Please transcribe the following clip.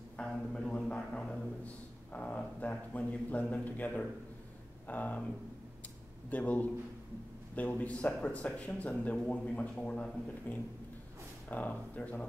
and the middle and background elements, that when you blend them together, they will be separate sections and there won't be much overlap in between. There's another.